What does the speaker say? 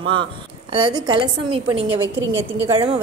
அதாவது கலசம் இப்போ நீங்கள் வைக்கிறீங்க, திங்கக்கிழமை.